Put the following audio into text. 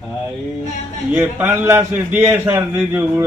हाँ, ये 5 लाख से DSR दे दो।